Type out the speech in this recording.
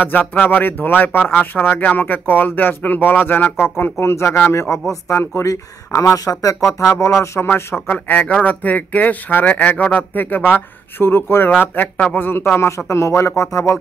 যাত্রাবাড়ি ধোলাইপাড় আসার আগে আমাকে কল দিয়ে আসবেন, বলা যায় না কখন কোন জায়গায় আমি অবস্থান করি। আমার সাথে কথা বলার সময় সকাল 11টা থেকে 11:30 থেকে বা শুরু করে রাত 1টা পর্যন্ত আমার সাথে মোবাইলে কথা বলতে।